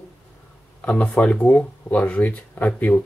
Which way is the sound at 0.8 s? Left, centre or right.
Left.